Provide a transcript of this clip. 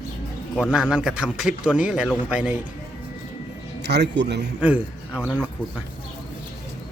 ก่อนหน้านั้นก็ทำคลิปตัวนี้แหละลงไปใน ท้าได้ขูดหน่อยไหมครับ เออ เอานั้นมาขุดมา